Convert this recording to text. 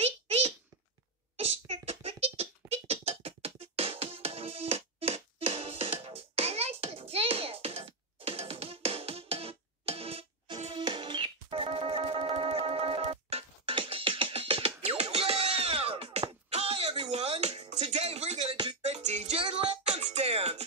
I like to dance. Yeah! Hi, everyone. Today we're going to do the DJ Lance dance.